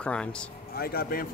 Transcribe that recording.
Crimes. I got banned.